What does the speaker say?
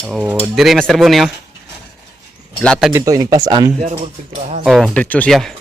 Oh, dire Master Bonnie oh. Latag dito inigpasan. Oh, diretso siya.